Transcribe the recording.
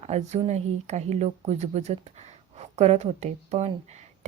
अजूनही काही लोक कुजबुज करत होते, पण.